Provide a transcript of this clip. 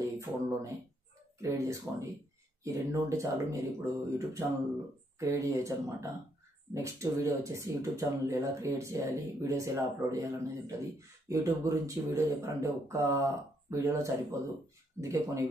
ఫోన్లోనే క్రియేట్ చేసుకోండి. ఈ రెండు ఉంటే చాలు, మీరు ఇప్పుడు YouTube channel create చేయొచ్చు అనమాట. నెక్స్ట్ వీడియో వచ్చేసి యూట్యూబ్ ఛానల్ ఎలా క్రియేట్ చేయాలి, వీడియోస్ ఎలా అప్లోడ్ చేయాలి అనేది ఉంటుంది. యూట్యూబ్ గురించి వీడియో చెప్పాలంటే ఒక్క వీడియోలో సరిపోదు, అందుకే కొన్ని.